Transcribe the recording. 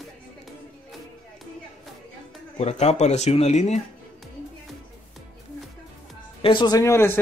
Por acá apareció una línea. Eso, señores.